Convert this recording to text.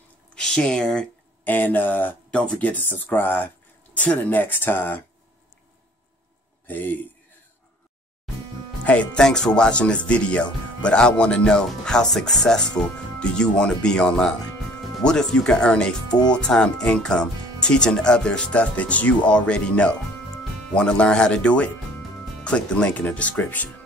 Share, and don't forget to subscribe. Till the next time. Peace. Hey, thanks for watching this video, but I want to know, how successful do you want to be online? What if you can earn a full-time income teaching others stuff that you already know? Want to learn how to do it? Click the link in the description.